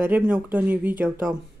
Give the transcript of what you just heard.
Rybną. Kto nie widział, to